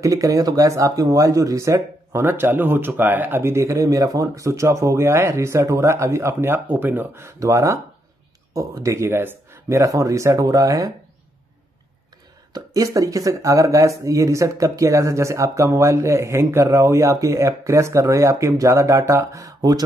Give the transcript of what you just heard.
Click करेंगे तो guys आपके मोबाइल जो रीसेट होना चालू हो चुका है। अभी देख रहे हैं मेरा phone switch off हो गया है, रीसेट हो रहा है, अभी अपने आप ओपन दोबारा। देखिए गाइस मेरा फोन रीसेट हो रहा है। तो इस तरीके से अगर गाइस ये रीसेट कब किया जाता है, जैसे आपका मोबाइल हैंग कर रहा हो या आपके ऐप क्रैश कर रहे हो या आपके ज़्यादा डाटा हो।